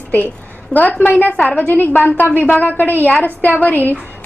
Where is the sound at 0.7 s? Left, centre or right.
Left.